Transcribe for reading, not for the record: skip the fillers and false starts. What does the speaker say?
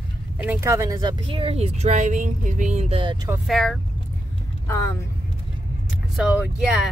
And then Calvin is up here. He's driving. He's being the chauffeur. So yeah.